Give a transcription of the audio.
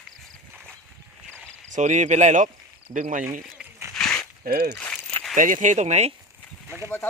โซนี่ไม่เป็นไรหรอกดึงมาอย่างนี้ เออ แต่จะเทตรงไหน มันจะมา